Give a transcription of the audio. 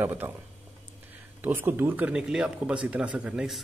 बताऊं। तो उसको दूर करने के लिए आपको बस इतना सा करना है, इस